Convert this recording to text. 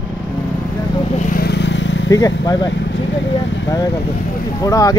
ठीक है, bye bye. ठीक है भैया, बाय बाय कर दो। थोड़ा आगे।